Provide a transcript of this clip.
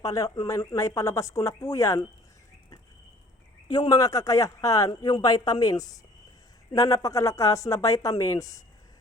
Naipalabas ko na po yan. Yung mga kakayahan, yung vitamins, na napakalakas na vitamins.